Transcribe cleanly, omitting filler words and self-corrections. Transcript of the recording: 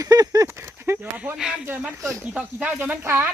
เดี๋ยวว่าพ้นน้ำเจอมันเกิดกี่ตอกกี่เท่าจะมันขาด